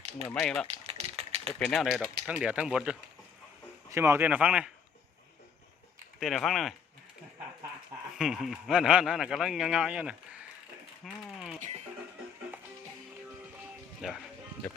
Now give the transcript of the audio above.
เมื่อไม่อีกแล้วจะเป็นแนวไหนดอกทั้งเดียดทั้งบดอยู่ สิหมอกเต้นให้ฟังนะ เต้นให้ฟังหน่อย นั่นฮะนั่นน่ะกำลังงาๆอยู่น่ะ เดี๋ยว